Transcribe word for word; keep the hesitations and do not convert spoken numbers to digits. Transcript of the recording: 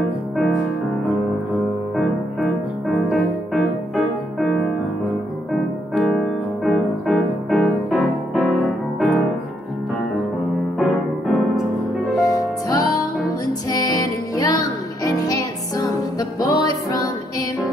Tall and tan and young and handsome, the boy from